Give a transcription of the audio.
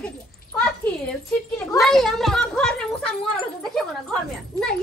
कथी छिपकली घर नहीं, हमरा घर में मूसा मरल होतै, देखियौ ना घर में। नहीं।